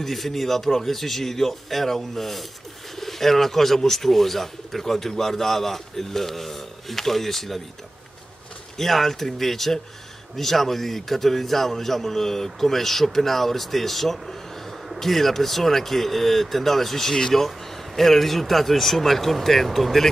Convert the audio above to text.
Definiva però che il suicidio era una cosa mostruosa per quanto riguardava il togliersi la vita. E altri invece, diciamo, categorizzavano, diciamo, come Schopenhauer stesso, che la persona che tentava il suicidio era il risultato del suo malcontento, delle